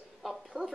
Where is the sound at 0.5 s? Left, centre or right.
Left.